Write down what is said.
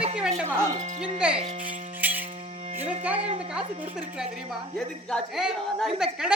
வேண்டுமா? இதற்காக இந்த காசு கொடுத்திருக்கிறார் தெரியுமா? எதுக்கு காசு? இந்த கடை.